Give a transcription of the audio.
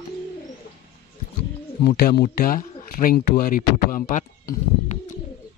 Muda-muda ring 2024.